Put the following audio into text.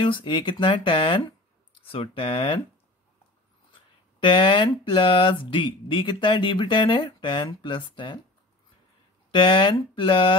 A कितना है 10, सो 10, 10 plus D, D कितना है, डी भी 10 है, 10 प्लस 10, 10 प्लस।